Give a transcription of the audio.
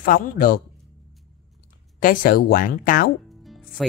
Phóng được cái sự quảng cáo.